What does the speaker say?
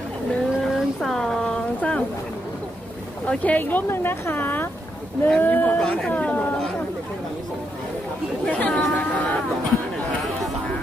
หนึ่งสองสาม โอเค อีกรูปหนึ่งนะคะหนึ่งสองสาม โอเคค่ะ